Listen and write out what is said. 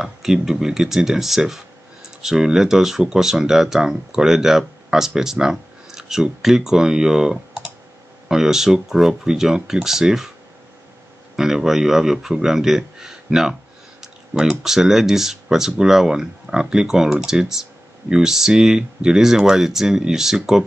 Keep duplicating themselves. So let us focus on that and correct that aspect now. So click on your sow crop region, click save whenever you have your program there. Now when you select this particular one and click on rotate, you see the reason why the thing you see copy.